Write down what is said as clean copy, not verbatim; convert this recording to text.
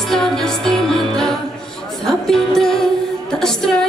Στα διαστήματα θα πείτε τα άστρα.